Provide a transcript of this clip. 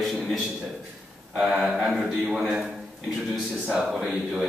Initiative. Andrew, do you want to introduce yourself? What are you doing?